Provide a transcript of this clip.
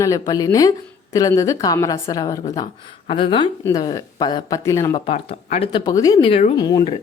பள்ளின்னு திறந்தது காமராசர் அவர்கள் தான். அதை தான் இந்த பத்தியில் நம்ம பார்த்தோம். அடுத்த பகுதி நிகழ்வு 3.